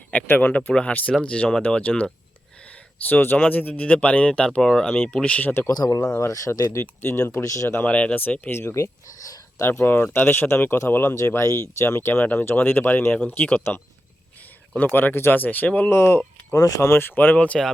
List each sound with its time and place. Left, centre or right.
0.1 s speech: centre
3.0 s speech: left
5.7 s speech: left
6.1 s speech: left
7.0 s speech: left
7.4 s speech: left
7.8 s speech: centre
15.9 s speech: left
16.6 s speech: left
16.8 s speech: left
17.3 s speech: centre